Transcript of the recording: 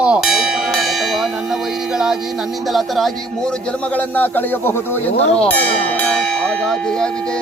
ಅಥವಾ ನನ್ನ ವೈರಿಗಳಾಗಿ ನನ್ನಿಂದಲೇ ಹತರಾಗಿ ಮೂರು ಜನ್ಮಗಳನ್ನ ಕಳೆಯಬಹುದು ಎಂದರು. ಆಗ ಜಯ ವಿಜಯ.